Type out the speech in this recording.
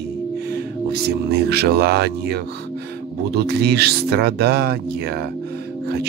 В земных желаниях будут лишь страдания.